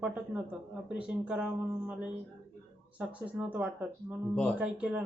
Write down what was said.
पटत नव्हतं. ऑपरेशन करावं म्हणून मला सक्सेस नव्हतं वाटत, म्हणून मी काही केलं.